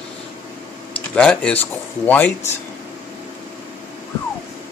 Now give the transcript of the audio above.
That is quite.